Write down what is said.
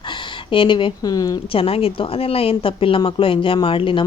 ಏನಿವೆ, ಚೆನ್ನಾಗಿತ್ತು. ಅದೆಲ್ಲ ಏನು ತಪ್ಪಿಲ್ಲ, ಮಕ್ಕಳು ಎಂಜಾಯ್ ಮಾಡಲಿ. ನಮ್ಮ.